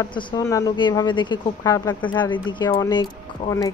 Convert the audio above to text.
পারতেছো নানুকে এভাবে দেখে খুব খারাপ লাগতেছে। আর এদিকে অনেক অনেক।